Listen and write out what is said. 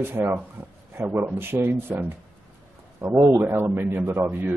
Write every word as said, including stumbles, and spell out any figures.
How, how well it machines, and of all the aluminium that I've used.